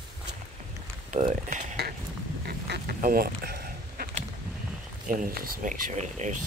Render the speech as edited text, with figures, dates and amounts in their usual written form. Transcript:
But I want them to just make sure that there's